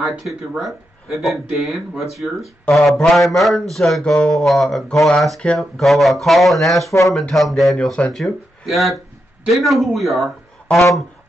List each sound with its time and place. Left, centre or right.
0.2 s speech: centre
4.0 s speech: centre
4.3 s speech: centre
6.9 s speech: left
7.2 s speech: centre
7.7 s speech: centre
8.1 s speech: centre